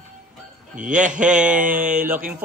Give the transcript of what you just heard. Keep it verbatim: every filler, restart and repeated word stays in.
Yehey! Looking